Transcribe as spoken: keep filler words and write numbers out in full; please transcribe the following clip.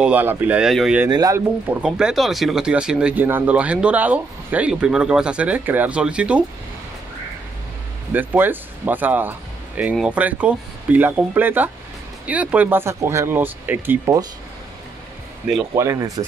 Toda la pila. Ya yo llené el álbum por completo. Ahora sí lo que estoy haciendo es llenándolos en dorado. ¿Okay? Lo primero que vas a hacer es crear solicitud. Después vas a en ofrezco pila completa y después vas a coger los equipos de los cuales necesitas.